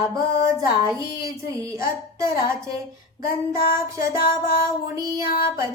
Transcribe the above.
जाई जुई अत्तराचे, गंधाक्षदा वाहुनिया.